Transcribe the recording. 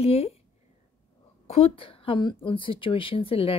लिए खुद हम उन सिचुएशन से लड़।